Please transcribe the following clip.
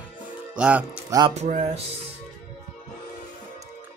Lapras.